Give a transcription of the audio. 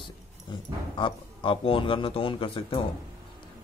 आपको ऑन करना तो ऑन कर सकते हो।